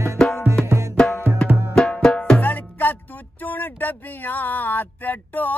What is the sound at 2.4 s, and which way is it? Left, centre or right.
Speech, left.